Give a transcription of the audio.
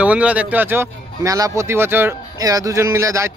তো বন্ধুরা দেখতে পাচ্ছ মেলা প্রতি বছর এরা দুজন মিলে দায়িত্ব।